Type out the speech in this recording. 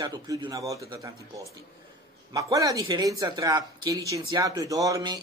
Più di una volta da tanti posti. Ma qual è la differenza tra chi è licenziato e dorme?